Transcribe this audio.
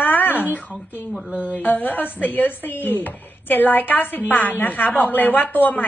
นี่ของจริงหมดเลย เออเอาสิเอาสิ790 บาทนะคะ บอกเลยว่าตัวใหม่